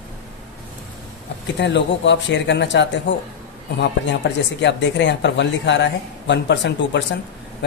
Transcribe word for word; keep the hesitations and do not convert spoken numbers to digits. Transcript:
अब कितने लोगों को आप शेयर करना चाहते हो वहाँ पर, यहाँ पर जैसे कि आप देख रहे हैं यहाँ पर वन लिखा रहा है, one person, two person.